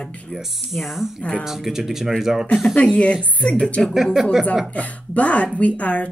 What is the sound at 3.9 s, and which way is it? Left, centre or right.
Speech, centre.